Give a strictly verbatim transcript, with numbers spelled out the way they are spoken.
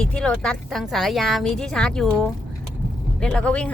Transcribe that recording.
ที่โลตัสทางศาลายามีที่ชาร์จอยู่ เดี๋ยวเราก็วิ่ง